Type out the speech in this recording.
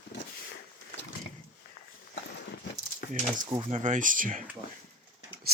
Jest główne wejście.